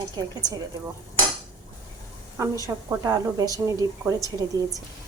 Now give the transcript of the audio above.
একে একে ছেড়ে দেব। আমি সব কটা আলু বেসনে ডিপ করে ছেড়ে দিয়েছি।